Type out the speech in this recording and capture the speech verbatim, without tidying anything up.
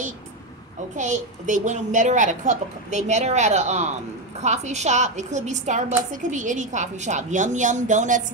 Okay, they went and met her at a cup of, they met her at a um coffee shop. It could be Starbucks. It could be any coffee shop. Yum Yum Donuts.